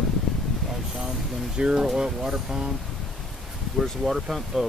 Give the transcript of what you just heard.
Lumenier oil water pump. Where's the water pump? Oh,